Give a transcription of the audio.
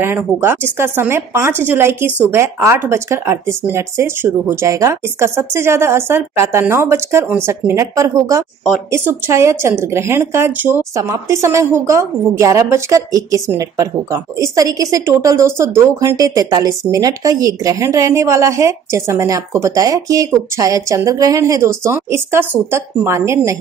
ग्रहण होगा, जिसका समय 5 जुलाई की सुबह 8:38 से शुरू हो जाएगा। इसका सबसे ज्यादा असर प्रातः 9:59 पर होगा और इस उपछाया चंद्र ग्रहण का जो समाप्ति समय होगा वो 11:21 पर होगा। तो इस तरीके से टोटल दोस्तों 2 घंटे 43 मिनट का ये ग्रहण रहने वाला है। जैसा मैंने आपको बताया कि एक उपछाया चंद्र ग्रहण है दोस्तों, इसका सूतक मान्य नहीं।